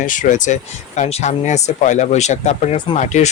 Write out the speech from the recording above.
রয়েছে, কারণ সামনে আসছে পয়লা বৈশাখ। তারপরে এরকম মাটির।